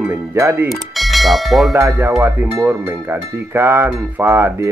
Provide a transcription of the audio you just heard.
Menjadi Kapolda Jawa Timur menggantikan Fadil.